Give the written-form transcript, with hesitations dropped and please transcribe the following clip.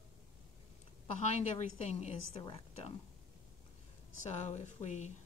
Behind everything is the rectum. So if we